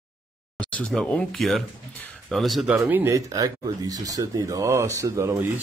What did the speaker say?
As ons nou omkeer, dan is dit daarom nie net ek wat hier so sit nie. Daar sit daarom hier.